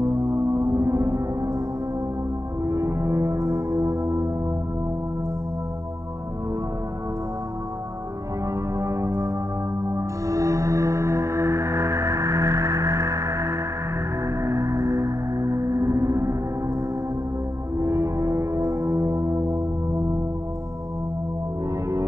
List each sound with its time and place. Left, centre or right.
0.0 s music: right
2.6 s music: right
8.7 s music: right
17.7 s music: right